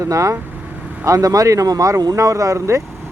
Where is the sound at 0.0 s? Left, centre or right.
Right.